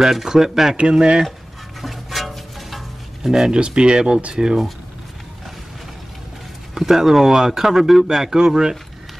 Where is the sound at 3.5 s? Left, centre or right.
Right.